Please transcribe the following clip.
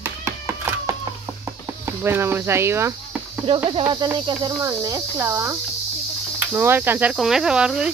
Bueno, pues ahí va. Creo que se va a tener que hacer más mezcla, ¿va? No va a alcanzar con eso, ¿va, Rudy?